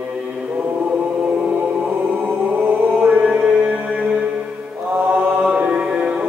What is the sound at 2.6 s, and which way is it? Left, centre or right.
Chant, right.